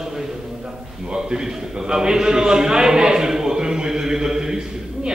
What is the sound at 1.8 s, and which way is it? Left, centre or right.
Speech, centre.